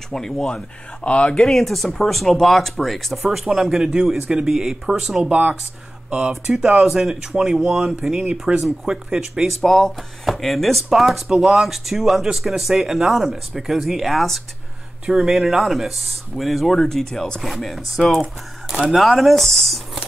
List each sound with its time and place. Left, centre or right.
0.1 s speech: centre
1.4 s speech: centre
3.3 s speech: centre
5.3 s speech: right
6.0 s speech: centre
6.5 s speech: centre
8.3 s speech: centre
9.6 s speech: centre